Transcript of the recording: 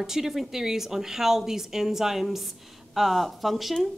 Two different theories on how these enzymes function.